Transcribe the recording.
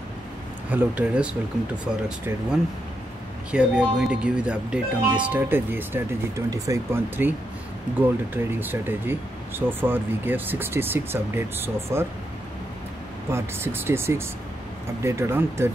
Hello traders, welcome to Forex Trade One. Here we are going to give you the update on the strategy 25.3 gold trading strategy. So far we gave 66 updates so far. Part 66 updated on